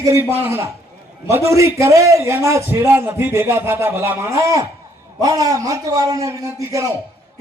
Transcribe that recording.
ગરીબ માણસના મજૂરી કરે એના છેડા નથી ભેગા થતા ભલા માણસ. પણ આ મંચ વાળાને વિનંતી કરો.